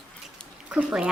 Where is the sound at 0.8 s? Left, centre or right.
Centre.